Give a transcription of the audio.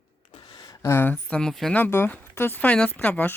Zamówiona, bo to jest fajna sprawa.